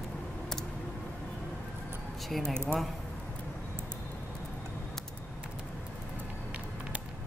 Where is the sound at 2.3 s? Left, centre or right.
Centre.